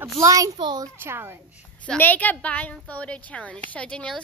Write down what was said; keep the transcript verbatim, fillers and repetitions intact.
A blindfold challenge. So Makeup blindfolded challenge. So Daniela's